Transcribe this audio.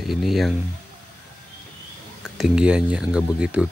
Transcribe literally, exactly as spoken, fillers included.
Ini yang ketinggiannya enggak begitu.